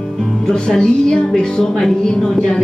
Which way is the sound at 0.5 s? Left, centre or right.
Centre.